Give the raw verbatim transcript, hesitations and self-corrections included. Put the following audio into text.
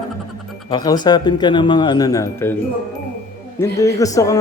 Kakausapin ka ng mga ano natin. Hindi, gusto ko.